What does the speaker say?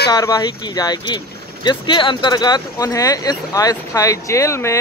कार्रवाई की जाएगी, जिसके अंतर्गत उन्हें इस अस्थायी जेल में।